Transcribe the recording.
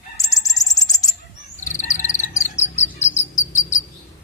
(no speech)